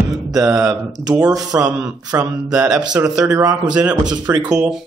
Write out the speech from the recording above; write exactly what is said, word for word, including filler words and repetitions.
the dwarf from, from that episode of thirty Rock was in it, which was pretty cool.